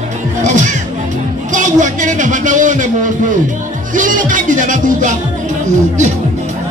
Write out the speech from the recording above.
Koguo akĩrĩ na bata wone mũndũ. Thiũrũrũka nginya na thutha.